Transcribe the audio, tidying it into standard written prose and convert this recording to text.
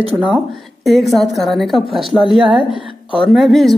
चुनाव एक साथ कराने का फैसला लिया है और मैं भी इस।